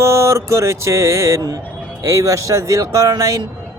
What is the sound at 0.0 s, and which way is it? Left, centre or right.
Speech, right.